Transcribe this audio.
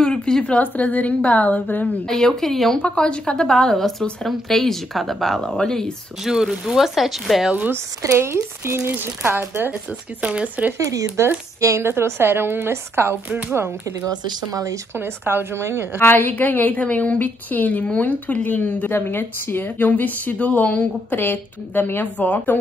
Juro, pedi pra elas trazerem bala pra mim. Aí eu queria um pacote de cada bala, elas trouxeram 3 de cada bala, olha isso. Juro, duas Sete Belos, 3 Finis de cada, essas que são minhas preferidas. E ainda trouxeram um Nescau pro João, que ele gosta de tomar leite com Nescau de manhã. Aí ganhei também um biquíni muito lindo da minha tia e um vestido longo preto da minha avó. Então